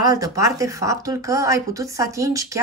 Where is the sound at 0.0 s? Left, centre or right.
Centre.